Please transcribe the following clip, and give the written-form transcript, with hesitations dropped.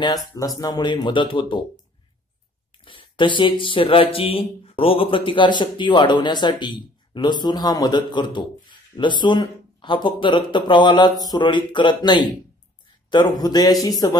लसणामुळे मदत होतो. तसेच शरीराची रोगप्रतिकार शक्ती वाढवण्यासाठी लसूण हा मदत करतो. लसूण हा फक्त रक्तप्रवाहाला सुरळीत करत नाही, तर हृदयाशी संबंधित.